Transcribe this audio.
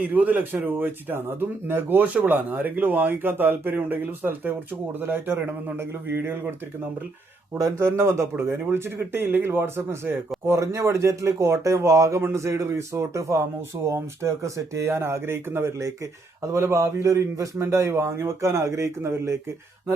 20 ലക്ഷം രൂപ വെച്ചിട്ടാണ്. അതും നെഗോഷ്യബിൾ ആണ്. ആരെങ്കിലും വാങ്ങിക്കാൻ താല്പര്യമുണ്ടെങ്കിലും സ്ഥലത്തെക്കുറിച്ച് കൂടുതലായിട്ട് അറിയണമെന്നുണ്ടെങ്കിലും വീഡിയോയിൽ കൊടുത്തിരിക്കുന്ന നമ്പറിൽ ഉടൻ തന്നെ ബന്ധപ്പെടുക. ഇനി വിളിച്ചിട്ട് കിട്ടിയില്ലെങ്കിൽ വാട്സപ്പ് മെസ്സേജ് അയക്കുക. കുറഞ്ഞ ബഡ്ജറ്റിൽ Kottayam Vagamon side resort, farm house, home stay ഒക്കെ സെറ്റ് ചെയ്യാൻ ആഗ്രഹിക്കുന്നവരിലേക്ക്, അതുപോലെ ഭാവിയിൽ ഒരു ഇൻവെസ്റ്റ്മെന്റായി വാങ്ങി വെക്കാൻ ആഗ്രഹിക്കുന്നവരിലേക്ക്.